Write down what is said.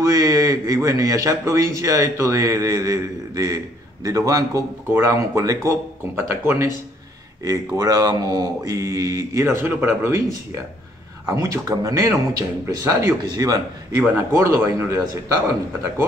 Y bueno, y allá en provincia, esto de los bancos, cobrábamos con Lecop, con patacones, cobrábamos, y era solo para provincia. A muchos camioneros, muchos empresarios que se iban a Córdoba y no les aceptaban el patacón.